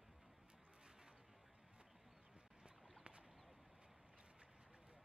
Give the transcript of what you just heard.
(no speech)